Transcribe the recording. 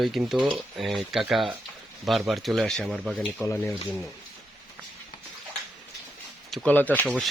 কিন্তু কাকা বারবার চলে আসে আমার বাগানে কলা নেওয়ার জন্য। তো কলা চাষ অবশ্যই।